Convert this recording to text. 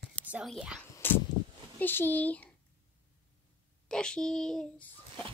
So yeah. Fishy. There she is. Okay.